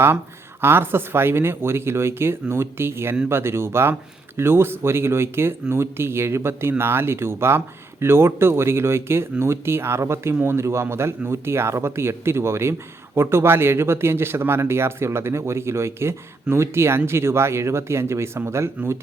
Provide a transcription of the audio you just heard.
RSS 5-ന് ഒരു കിലോയ്ക്ക് 180 രൂപ. ലൂസ് ഒരു കിലോയ്ക്ക് 174 രൂപ. ലോട്ട് ഒരു കിലോയ്ക്ക് 163 രൂപ മുതൽ 168 രൂപ വരെയും. ഒട്ടുപാൽ 75% DRC ഉള്ളതിന് ഒരു കിലോയ്ക്ക് 105 രൂപ 75 പൈസ മുതൽ നൂറ്റി